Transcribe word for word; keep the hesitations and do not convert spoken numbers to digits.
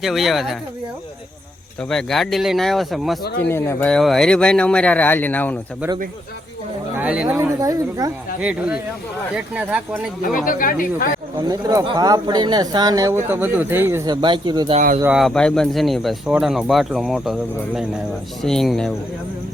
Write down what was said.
વૈયા હતા. તો ભાઈ ગાડી લઈને આવ્યો છે મસ્તીની ને ભાઈ હવે હરિભાઈને અમારે હારે હાલીને આવવાનું છે, બરોબર? હાલીને આવવાનું છે, બરોબર? ઠેઠ સુધી શેઠને થાકવા નથી દેવાનું આપણે, બીજું કાંઈ. તો મિત્રો, ફાફડીને શાન એવું તો બધું થઈ ગયું છે, બાકી રહ્યું તો આ જો આ ભાઈબંધ છે ને એ ભાઈ સોડાનો બાટલો મોટો જબરો લઈને આવ્યા, સિંગ ને એવું.